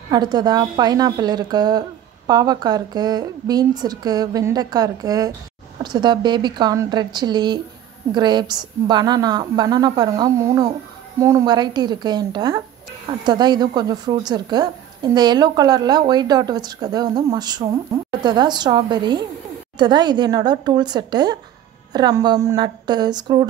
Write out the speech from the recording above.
அடுத்ததாக பைனாப்பிள் இருக்குது, பாவக்காய் இருக்குது, பீன்ஸ் இருக்குது, வெண்டைக்காய் இருக்குது. அடுத்ததாக baby corn, red chilli, grapes, banana. Banana பாருங்கள், மூணு வெரைட்டி இருக்குது என்கிட்ட. அடுத்ததாக இதுவும் கொஞ்சம் ஃப்ரூட்ஸ் இருக்குது. இந்த எல்லோ கலரில் ஒயிட் டாட் வச்சுருக்கிறது வந்து மஷ்ரூம். அடுத்ததாக ஸ்ட்ராபெரி. அடுத்ததாக இது என்னோடய டூல் செட்டு, ரம்பம், நட்டு, ஸ்க்ரூ.